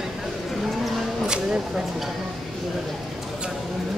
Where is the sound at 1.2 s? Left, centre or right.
Centre.